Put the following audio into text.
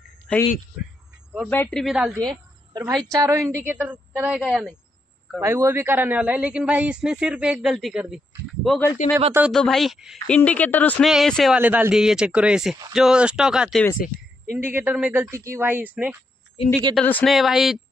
भाई, और बैटरी भी डाल दी है। और भाई, चारों इंडिकेटर कराएगा या नहीं भाई? वो भी कराने वाला है, लेकिन भाई, इसने सिर्फ एक गलती कर दी। वो गलती मैं बताऊँ तो भाई, इंडिकेटर उसने ऐसे वाले डाल दिए। ये चेक करो, ऐसे जो स्टॉक आते वैसे। इंडिकेटर में गलती की भाई इसने। इंडिकेटर उसने भाई।